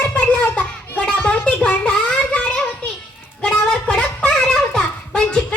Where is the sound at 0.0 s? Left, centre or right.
Centre.